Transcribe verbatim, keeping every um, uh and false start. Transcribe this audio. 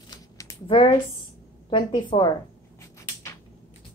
Verse twenty-four.